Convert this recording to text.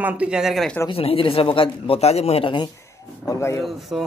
ତୁଇ ଯେନ୍ ଯେନ୍ ଏକ୍ସଟ୍ରା ରଖିଛୁ ନା, ଏଇ ଜିନିଷଟା ବତା ଯେ ମୁଇଁ ହେଟା କାହିଁ ଅଲଗା ଇଏ। ସୋ।